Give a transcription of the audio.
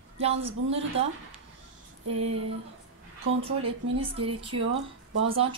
Yalnız bunları da kontrol etmeniz gerekiyor. Bazen